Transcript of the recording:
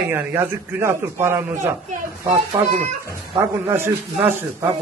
Yani yazık günahtır paranıza. Bak bakın, bakın nasıl, nasıl, bakın.